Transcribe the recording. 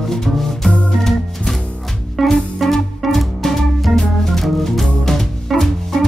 (no speech)